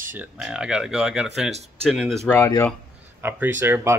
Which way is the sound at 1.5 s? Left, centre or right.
Right.